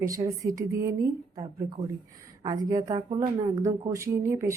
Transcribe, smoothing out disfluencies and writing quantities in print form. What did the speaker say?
প্রেশারে সিটি দিয়ে নিই, তারপরে করি। আজকে আর তা করলাম না, একদম কষিয়ে নিয়ে।